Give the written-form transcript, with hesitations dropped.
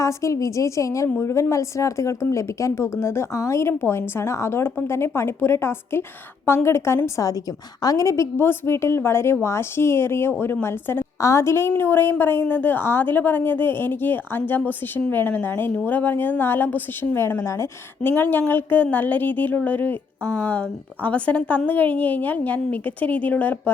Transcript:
ടാസ്കിൽ വിജയിച്ചു കഴിഞ്ഞാൽ മുഴുവൻ മത്സരാർത്ഥികൾക്കും ലഭിക്കാൻ പോകുന്നത് 1000 പോയിൻറ്റ്സ് ആണ്. അതോടൊപ്പം തന്നെ പണിപ്പുര ടാസ്കിൽ പങ്കെടുക്കാനും സാധിക്കും. അങ്ങനെ ബിഗ് ബോസ് വീട്ടിൽ വളരെ വാശിയേറിയ ഒരു മത്സരം. ആദിലയും നൂറയും പറയുന്നത്, ആദില പറഞ്ഞത് എനിക്ക് 5ാം പൊസിഷൻ വേണമെന്നാണ്, നൂറ പറഞ്ഞത് 4ാം പൊസിഷൻ വേണമെന്നാണ്. നിങ്ങൾ ഞങ്ങൾക്ക് നല്ല രീതിയിലുള്ളൊരു അവസരം തന്നു കഴിഞ്ഞ് കഴിഞ്ഞാൽ ഞാൻ മികച്ച രീതിയിലുള്ള